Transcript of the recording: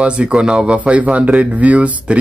Iko na over 500 views.